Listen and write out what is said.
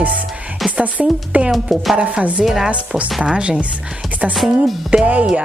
Está sem tempo para fazer as postagens? Está sem ideia?